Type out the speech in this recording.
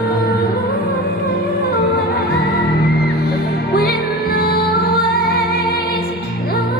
Will always.